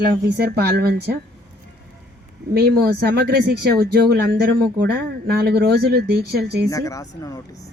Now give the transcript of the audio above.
Officer Palvancha. మేము సమగ్ర శిక్ష ఉద్యోగులందరము కూడా 4 రోజులు దీక్షలు చేసి రాసిన నోటీస్.